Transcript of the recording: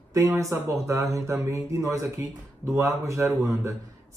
Tenham essa abordagem também de nós aqui do Águas da Aruanda.